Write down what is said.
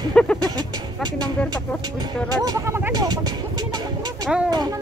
Pati number sa cross insurance. Oo, baka mag-ano, pag gusto nilang mag-cross. Oo.